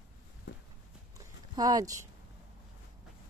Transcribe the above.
Chodź.